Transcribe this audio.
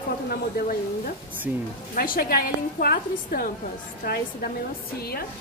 Foto na modelo ainda. Sim. Vai chegar ele em 4 estampas, tá? Esse da melancia.